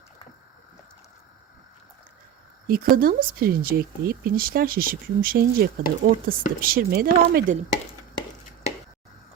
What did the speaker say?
Yıkadığımız pirinci ekleyip pirinçler şişip yumuşayıncaya kadar orta ısıda pişirmeye devam edelim.